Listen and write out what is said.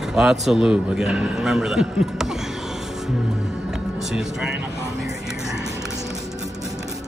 Lots of lube, again, remember that. See, it's drying up on me right here.